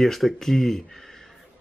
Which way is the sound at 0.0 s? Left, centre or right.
Centre.